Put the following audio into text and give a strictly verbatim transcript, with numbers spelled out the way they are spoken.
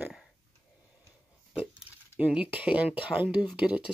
But you can kind of get it to